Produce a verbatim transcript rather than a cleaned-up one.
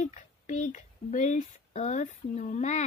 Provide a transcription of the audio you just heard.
Pig builds a snowman.